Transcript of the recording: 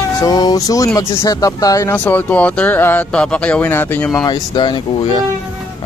So soon magsiset up tayo ng salt water at papakiyawin natin yung mga isda ni Kuya.